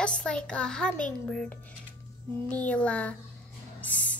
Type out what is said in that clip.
Just like a hummingbird, Neela.